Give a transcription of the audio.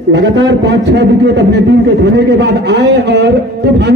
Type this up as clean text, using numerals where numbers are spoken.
लगातार 5-6 विकेट अपने टीम के खोने के बाद आए और तूफानी।